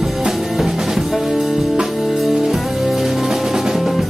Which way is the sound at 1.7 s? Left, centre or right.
Centre.